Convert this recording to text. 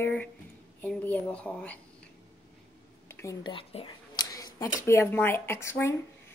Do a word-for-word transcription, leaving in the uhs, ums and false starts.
And we have a Hoth thing back there. Next we have my X-Wing.